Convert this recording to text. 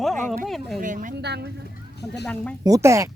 เออ ไม่เห็นเอง มันดังไหมคะ มันจะดังไหม หูแตก